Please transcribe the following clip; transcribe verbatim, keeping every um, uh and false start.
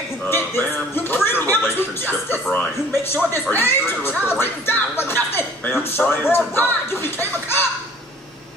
Who did this? You bring Ma'am, what's your him to relationship to justice. Brian? You make sure this Are you sure you're at the angel child right didn't die for nothing. Ma'am, You show the world Brian's a dog. why you became a cop.